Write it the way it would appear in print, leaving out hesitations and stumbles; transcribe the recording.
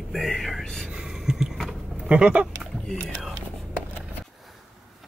Bears. Yeah.